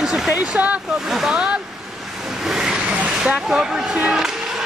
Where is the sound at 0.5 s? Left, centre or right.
Right.